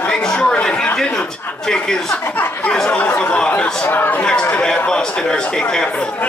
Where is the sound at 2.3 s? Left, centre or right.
Left.